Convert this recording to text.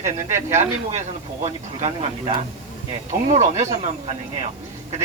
됐는데 대한민국에서는 복원이 불가능합니다. 예, 동물원에서만 가능해요. 근데